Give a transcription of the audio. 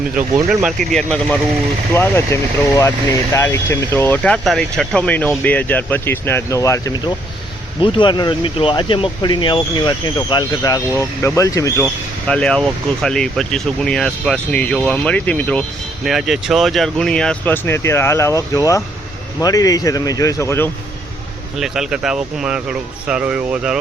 મિત્રો, ગોંડલ માર્કેટ યાર્ડમાં તમારું સ્વાગત છે. મિત્રો, આજની તારીખ છે મિત્રો 18 તારીખ, છઠ્ઠો મહિનો 2025ના આજનો વાર છે મિત્રો, બુધવારના રોજ. મિત્રો, આજે મગફળીની આવકની વાત કરીએ તો કાલ કરતાં આવક ડબલ છે મિત્રો. કાલે આવક ખાલી 2500 ગુણી આસપાસની જોવા મળી હતી મિત્રો, ને આજે 6000 ગુણી આસપાસની અત્યારે હાલ આવક જોવા મળી રહી છે, તમે જોઈ શકો છો. એટલે કાલ કરતાં આવકમાં થોડોક સારો એવો વધારો.